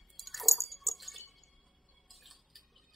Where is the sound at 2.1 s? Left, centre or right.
Centre.